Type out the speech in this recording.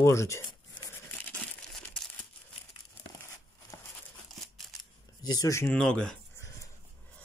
Здесь очень много.